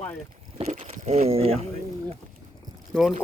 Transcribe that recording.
โอ้ โดน